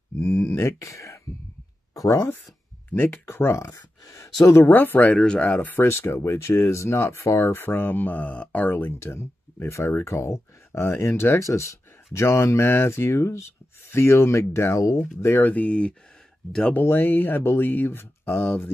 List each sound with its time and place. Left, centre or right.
0.2 s a sound: left
0.7 s speech: left
2.0 s speech: left
3.0 s speech: left
3.6 s speech: left
4.6 s speech: left
5.1 s speech: centre
5.6 s speech: left
5.9 s speech: left
8.7 s speech: left
11.3 s speech: left
15.0 s speech: left
15.4 s speech: left
16.9 s speech: left